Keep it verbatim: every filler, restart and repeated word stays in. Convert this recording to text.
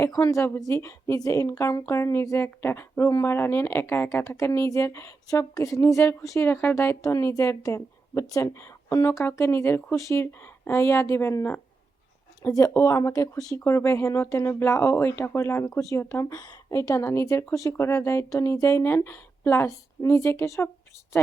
এখন যা বুঝি, নিজে ইনকাম করেন, নিজে একটা রুম ভাড়া নেন, একা একা থাকেন, নিজের সব কিছু নিজের খুশি রাখার দায়িত্ব নিজের দেন, বুঝছেন? অন্য কাউকে নিজের খুশির ইয়া দিবেন না যে ও আমাকে খুশি করবে হেন তেন ব্লা, ও ওইটা করলে আমি খুশি হতাম, এটা না। নিজের খুশি করার দায়িত্ব নিজেই নেন, প্লাস নিজেকে সব।